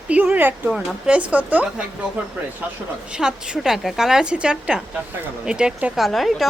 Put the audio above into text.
পিওরের একটা ওড়না। প্রাইস কত? এটা থাকবে অফার প্রাইস 700 টাকা। 700 টাকা। কালার আছে চারটা। চারটা কালার। এটা একটা কালার, এটা।